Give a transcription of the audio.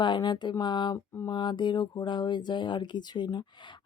বায়নাতে মাদেরও ঘোরা হয়ে যায়, আর কিছুই না।